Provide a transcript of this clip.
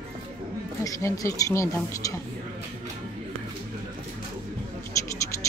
Już więcej ci nie dam, kicia. Kici, kici, kici.